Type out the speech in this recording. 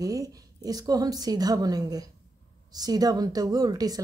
इसको हम सीधा बुनेंगे, सीधा बुनते हुए उल्टी सिलाई।